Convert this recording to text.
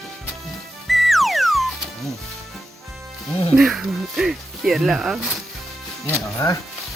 Khian lo. Ni ha.